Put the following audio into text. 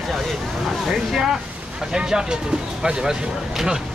啊，钱虾，啊，钱虾对对，歹势歹势。